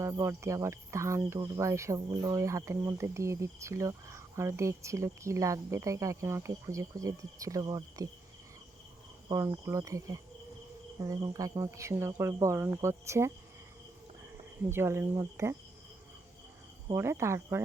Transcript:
বড়দি আবার ধান দূর্বা এসবগুলো ওই হাতের মধ্যে দিয়ে দিচ্ছিল, আর দেখছিল কি লাগবে, তাই কাকিমাকে খুঁজে খুঁজে দিচ্ছিল বড়দি বরণগুলো থেকে। দেখুন কাকিমা কি সুন্দর করে বরণ করছে জলের মধ্যে করে। তারপরে।